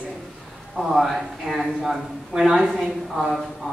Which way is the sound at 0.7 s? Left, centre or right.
Centre.